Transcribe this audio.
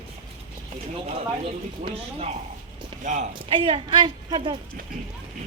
এই আয়, হাত ধর।